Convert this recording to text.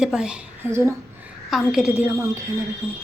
পায়, এই জন্য আম কেটে দিলাম, আম খেয়ে নেবে এখনই।